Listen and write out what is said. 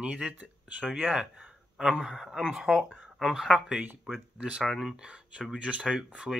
Needed. So yeah, I'm happy with the signing. So we just hopefully.